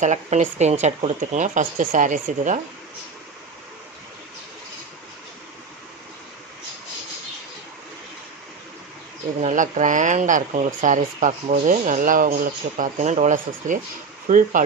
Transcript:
Select பண்ணி screenshot கொடுத்துக்குங்க. First saris இதுதான். இது நல்லா கிராண்டாக இருக்கும் உங்களுக்கு சாரீஸ் பார்க்கும்போது. நல்லா உங்களுக்கு பார்த்தீங்கன்னா டோலா சில்க்ஸ்லேயே ஃபுல்.